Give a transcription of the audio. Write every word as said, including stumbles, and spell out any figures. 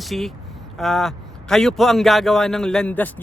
Uh, kayo po ang gagawa ng landas.